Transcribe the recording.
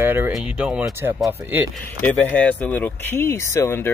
Battery, and you don't want to tap off of it. If it has the little key cylinder.